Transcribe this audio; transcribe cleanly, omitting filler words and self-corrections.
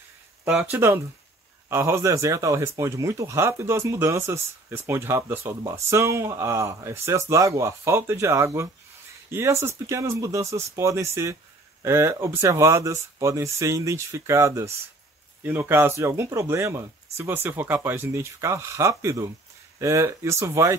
está te dando. A rosa deserta, ela responde muito rápido às mudanças, responde rápido à sua adubação, a excesso d'água, à falta de água. E essas pequenas mudanças podem ser observadas, podem ser identificadas. E no caso de algum problema, se você for capaz de identificar rápido, isso vai